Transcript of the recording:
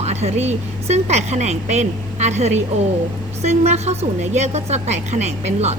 Artery ซึ่งแตกแขนงเป็น arteriole ซึ่งเมื่อเข้าสู่เนื้อเยื่อก็จะแตกแขนงเป็นหลอด